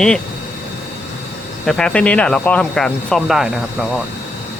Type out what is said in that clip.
ในแพ้เส้นนี้เนี่ยเราก็ทำการซ่อมได้นะครับเราก็